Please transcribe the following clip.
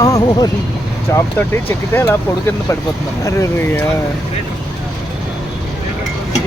Chop తోటి చెక్కితే అలా పొడి కింద పడిపోతుంది. అరే రే.